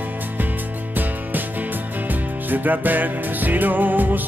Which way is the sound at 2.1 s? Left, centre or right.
Right.